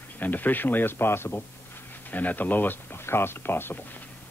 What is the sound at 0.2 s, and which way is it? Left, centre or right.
Speech, left.